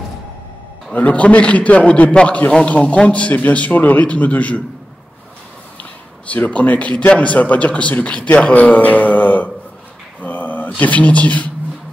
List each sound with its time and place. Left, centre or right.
0.9 s a man's voice: left
6.3 s a man's voice: left
10.2 s a sound: left
10.8 s speech: left